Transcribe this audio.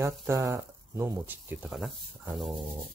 田の餅って言ったかな。